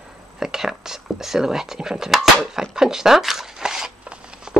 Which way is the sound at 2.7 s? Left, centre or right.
Centre.